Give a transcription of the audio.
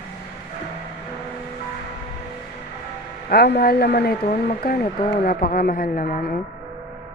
Ah, mahal naman ito. Magkano to? Napakamahal naman, oh.